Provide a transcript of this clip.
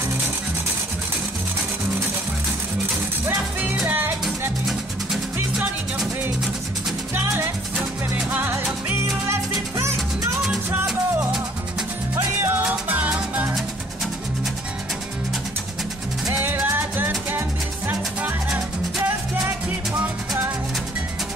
When I feel like snapping, please don't in your face. Gotta let some baby high, be your lasting place, no trouble. Oh, your mama. Babe, I just can't be satisfied. I just can't keep on crying.